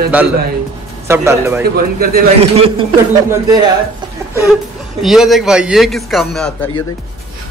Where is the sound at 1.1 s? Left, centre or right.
Centre.